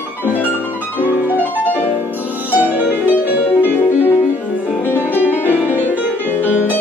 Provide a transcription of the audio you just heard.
(no speech)